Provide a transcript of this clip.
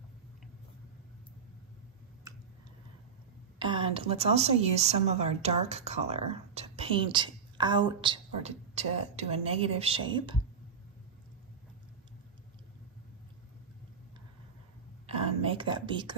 And let's also use some of our dark color to paint out or to do a negative shape and make that beak.